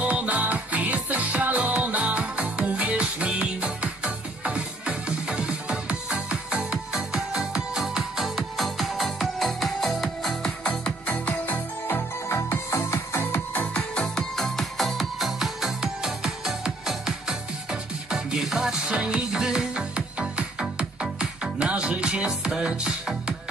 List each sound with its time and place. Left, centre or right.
0.1 s music: right; by 10.5 s centre
10.6 s music: centre
12.3 s music: left
13.7 s music: centre